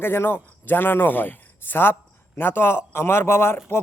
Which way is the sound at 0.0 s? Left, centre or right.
Left.